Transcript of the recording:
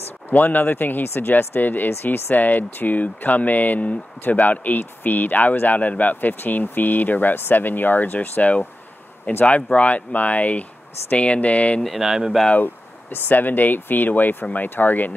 One other thing he suggested is he said to come in to about 8 feet. I was out at about 15 feet or about 7 yards or so. And so I've brought my stand in and I'm about 7 to 8 feet away from my target.